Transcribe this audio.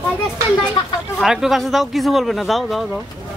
আর একটু কাছে দাও, কিছু বলবে না, দাও দাও দাও।